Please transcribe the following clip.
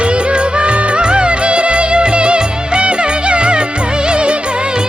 തിരുവാതിരയുടെ പ്രണയ പൊയ്കയിൽ.